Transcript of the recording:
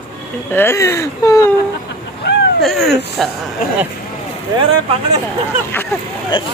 Ere, pangane.